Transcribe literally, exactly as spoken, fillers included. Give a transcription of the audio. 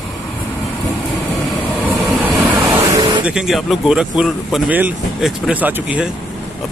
देखेंगे आप लोग गोरखपुर पनवेल एक्सप्रेस आ चुकी है। अब।